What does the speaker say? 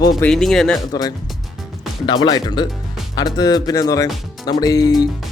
അപ്പോൾ പെയിൻറ്റിങ്ങിന് തന്നെ എന്താ പറയുക ഡബിളായിട്ടുണ്ട്. അടുത്ത് പിന്നെ എന്താ പറയുക, നമ്മുടെ ഈ